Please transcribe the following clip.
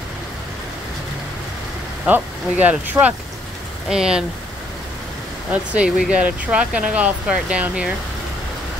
Oh, we got a truck, and let's see, we got a truck and a golf cart down here.